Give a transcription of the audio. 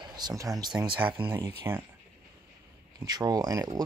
Sometimes things happen that you can't control, and it looks